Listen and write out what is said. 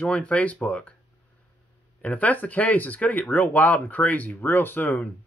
Join Facebook. And if that's the case, it's going to get real wild and crazy real soon.